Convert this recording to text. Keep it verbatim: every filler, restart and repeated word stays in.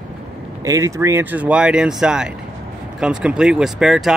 eighty-three inches wide inside. Comes complete with spare tire.